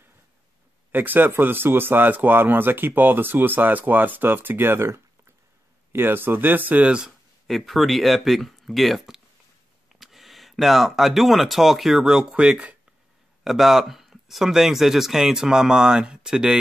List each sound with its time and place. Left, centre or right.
0.9 s speech: right
5.9 s speech: right
7.4 s speech: centre; by 12.7 s right
13.4 s speech: centre